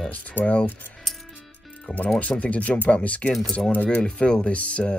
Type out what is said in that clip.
That's 12. Come on, I want something to jump out my skin because I want to really fill this